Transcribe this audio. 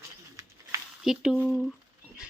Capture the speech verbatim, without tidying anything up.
Kitu.